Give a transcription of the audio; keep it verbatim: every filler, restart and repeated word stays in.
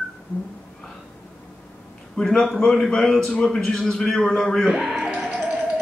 We do not promote any violence, and weapons used in this video are not real.